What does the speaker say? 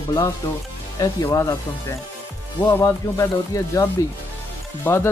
Blast हो, ऐसी आवाज़ आप सुनते हैं। वो आवाज़ क्यों पैदा होती है? जब भी बादल।